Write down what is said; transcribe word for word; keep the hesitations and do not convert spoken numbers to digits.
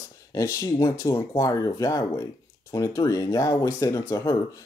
And she went to inquire of Yahweh. twenty-three. And Yahweh said unto her,